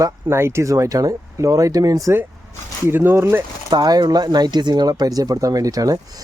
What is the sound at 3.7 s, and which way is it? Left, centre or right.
Speech, right.